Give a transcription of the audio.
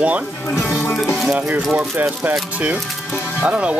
1. Now here's Warped Ass Pack 2. I don't know.